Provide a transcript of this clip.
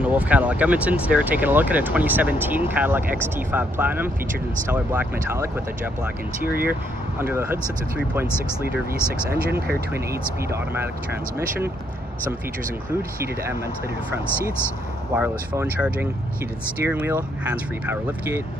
The Wolf Cadillac Edmonton. Today we're taking a look at a 2017 Cadillac XT5 Platinum featured in stellar black metallic with a jet black interior. Under the hood sits a 3.6 liter V6 engine paired to an 8-speed automatic transmission. Some features include heated and ventilated front seats, wireless phone charging, heated steering wheel, hands-free power liftgate,